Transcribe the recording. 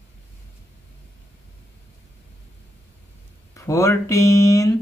14.